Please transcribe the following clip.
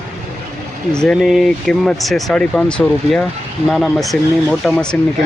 જેની કિંમત છે 550 રૂપિયા નાના મશીનની. મોટા મશીનની કિંમત.